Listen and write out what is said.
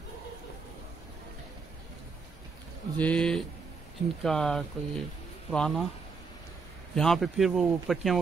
ये इनका कोई पुराना, यहाँ पे फिर वो पट्टियाँ।